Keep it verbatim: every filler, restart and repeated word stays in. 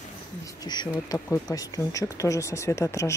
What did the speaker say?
Есть еще вот такой костюмчик, тоже со светоотражающим.